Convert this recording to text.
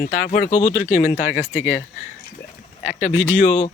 তারপরে কবুতর কিনবেন তার কাছ থেকে। একটা ভিডিও।